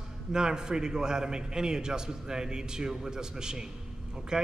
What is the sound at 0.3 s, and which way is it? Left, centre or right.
Speech, centre.